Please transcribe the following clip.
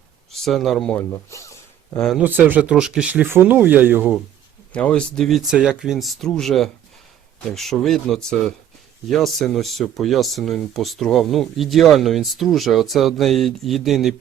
Все нормально. Ну, це вже трошки шліфонув я його. А ось дивіться, як він струже. Якщо видно, це ясен ось, по ясену він постругав. Ну, ідеально він струже. Оце одне єдиний.